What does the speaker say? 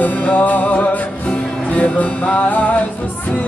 Lord, dear, but my eyes will see.